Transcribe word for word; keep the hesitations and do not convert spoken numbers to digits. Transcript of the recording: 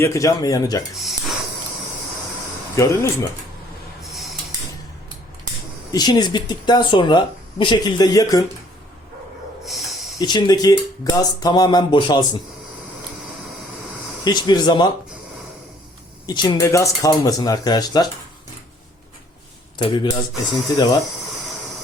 Yakacağım ve yanacak. Gördünüz mü? İşiniz bittikten sonra bu şekilde yakın. İçindeki gaz tamamen boşalsın. Hiçbir zaman içinde gaz kalmasın arkadaşlar. Tabi biraz esinti de var.